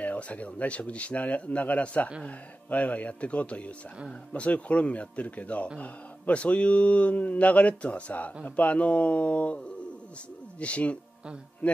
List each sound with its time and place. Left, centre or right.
0.0 s speech: left
10.6 s speech: left